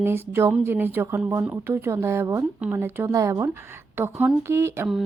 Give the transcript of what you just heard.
ᱡᱚᱢ ᱡᱤᱱᱤᱥ ᱡᱚᱠᱷᱚᱱ ᱵᱚᱱ ᱩᱛᱩ ᱪᱚᱸᱫᱟᱭᱟᱵᱚᱱ, ᱢᱟᱱᱮ ᱪᱚᱸᱫᱟᱭᱟᱵᱚᱱ, ᱛᱚᱠᱷᱚᱱ ᱠᱤ